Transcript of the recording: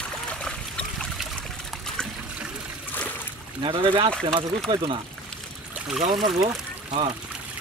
নেটারে আসছে মাছে বুঝ পাইতো না, যাবো মারবো। হ্যাঁ।